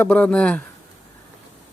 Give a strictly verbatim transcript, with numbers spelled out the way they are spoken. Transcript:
Бране.